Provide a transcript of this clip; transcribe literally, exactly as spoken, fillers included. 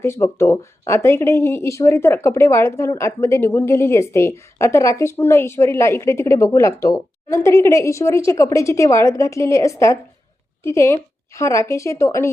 राकेश बघतो. आता इकडे ही ईश्वरी तर कपडे वाळत घालून आतमध्ये निघून गेलेली असते. आता राकेश पुन्हा ईश्वरीला इकडे तिकडे बघू लागतो. नंतर इकडे ईश्वरीचे कपडे जिथे वाळत घातलेले असतात तिथे हा राकेश येतो आणि.